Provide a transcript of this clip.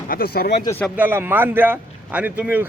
आता सर्वांच्या शब्दाला मान द्या आणि तुम्ही.